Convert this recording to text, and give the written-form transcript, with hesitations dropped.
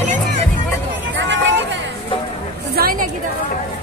যাই নাকি?